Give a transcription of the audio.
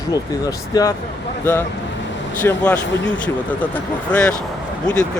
Желтый наш стяг, да, чем ваш вонючий, вот этот Аквафреш будет.